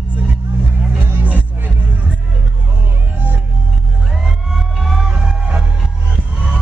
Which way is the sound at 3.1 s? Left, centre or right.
Right.